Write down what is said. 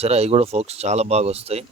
సరే, అవి కూడా ఫోక్స్ చాలా బాగా వస్తాయి.